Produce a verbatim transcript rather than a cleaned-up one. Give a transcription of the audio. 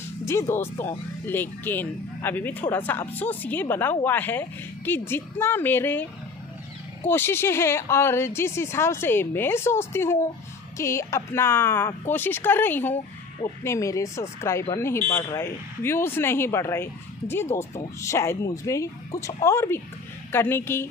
जी दोस्तों, लेकिन अभी भी थोड़ा सा अफसोस ये बना हुआ है कि जितना मेरे कोशिशें हैं और जिस हिसाब से मैं सोचती हूँ कि अपना कोशिश कर रही हूँ, उतने मेरे सब्सक्राइबर नहीं बढ़ रहे, व्यूज़ नहीं बढ़ रहे। जी दोस्तों, शायद मुझ में कुछ और भी करने की।